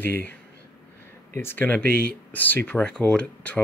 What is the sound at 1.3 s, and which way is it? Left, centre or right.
Speech, left.